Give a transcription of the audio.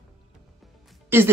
Is